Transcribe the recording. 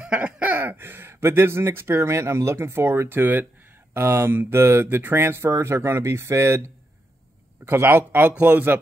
But this is an experiment. I'm looking forward to it. The transfers are going to be fed, because I'll close up.